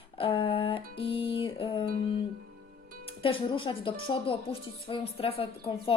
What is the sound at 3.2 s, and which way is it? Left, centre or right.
A woman's voice, left.